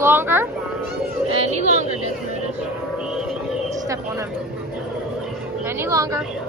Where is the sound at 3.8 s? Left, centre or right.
Centre.